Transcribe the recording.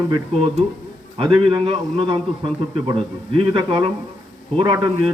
పెట్టుకోవద్దు. అదేవిధంగా ఉన్నదాంతో సంతృప్తి పడద్దు. జీవితకాలం పోరాటం.